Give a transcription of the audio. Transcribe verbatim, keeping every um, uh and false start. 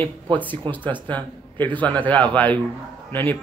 Nenpòt sikonstans lan, kèlkeswa nan travay ou, nan.